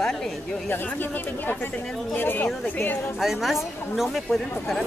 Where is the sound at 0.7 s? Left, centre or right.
Left.